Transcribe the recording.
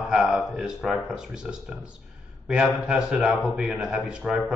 Have is dry press resistance. We haven't tested Applebee in a heavy dry press.